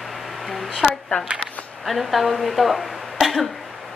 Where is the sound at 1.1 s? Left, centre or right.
Left.